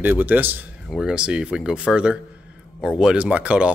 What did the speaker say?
Did with this, and we're going to see if we can go further or what is my cutoff.